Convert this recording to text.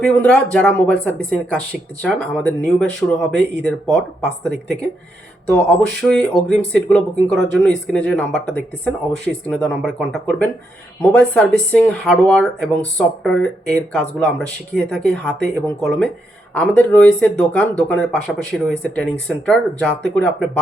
প্রিয় বন্ধুরা, যারা মোবাইল সার্ভিসিং এর কাজ শিখতে চান, আমাদের নিউ ব্যাচ শুরু হবে ঈদের পর 5 তারিখ থেকে। তো অবশ্যই অগ্রিম সিটগুলো বুকিং করার জন্য স্ক্রিনে যে নাম্বারটা দেখতেছেন, অবশ্যই স্ক্রিনে দেওয়া নাম্বারে কন্ট্যাক্ট করবেন। Mobile servicing, hardware এবং সফটওয়্যার এর কাজগুলো আমরা শিখিয়ে থাকি হাতে এবং কলমে। আমাদের রয়েছে দোকান, দোকানের পাশাপাশি রয়েছে ট্রেনিং সেন্টার, যাতে করে আপনি।